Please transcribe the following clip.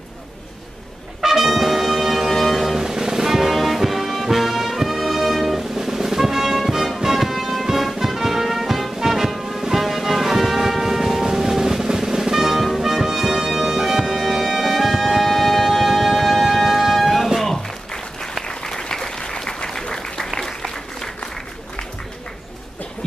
Brawo!